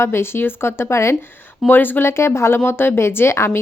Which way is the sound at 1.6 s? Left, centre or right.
Left.